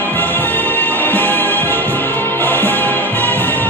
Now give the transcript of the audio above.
(no speech)